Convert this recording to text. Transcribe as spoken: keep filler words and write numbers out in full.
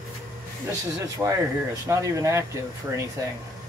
This is its wire here. It's not even active for anything.